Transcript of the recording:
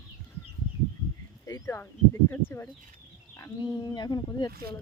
এই তো আমি দেখতে পাচ্ছি বাড়ি। আমি এখন কোথায় যাচ্ছি বলো?